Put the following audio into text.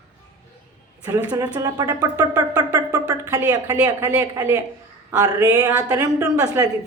चला चला चला, पटापट पट पट पट पट पट पट, खाली या, खाली या, खाली या, खाली या. अरे, हा तर रेमटून बसला तिथं.